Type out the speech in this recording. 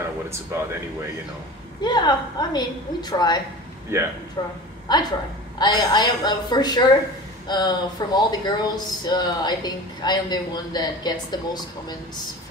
Of what it's about anyway, you know. Yeah, I mean, we try. Yeah. We try. I try. I am for sure. From all the girls, I think I am the one that gets the most comments.